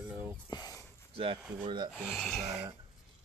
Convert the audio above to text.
Know exactly where that fence is at.